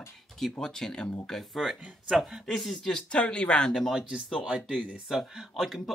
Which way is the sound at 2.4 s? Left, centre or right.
Centre.